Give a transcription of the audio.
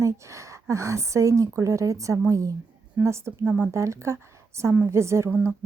Сині кольори — це мої. Наступна моделька, саме візерунок.